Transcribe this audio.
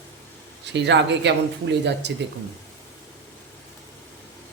সেই রাগে কেমন ফুলে যাচ্ছে দেখুন।